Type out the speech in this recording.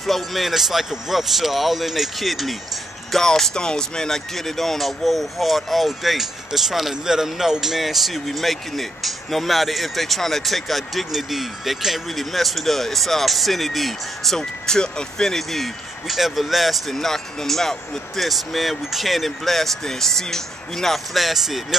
Flow, man, it's like a rupture all in their kidney. Gallstones, man, I get it on. I roll hard all day. Just trying to let them know, man, see, we making it. No matter if they trying to take our dignity, they can't really mess with us. It's our obscenity. So till infinity, we everlasting, knocking them out with this, man. We cannon blasting. See, we not flaccid.